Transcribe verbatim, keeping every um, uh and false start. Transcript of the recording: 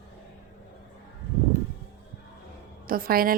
তো ফাইনালি।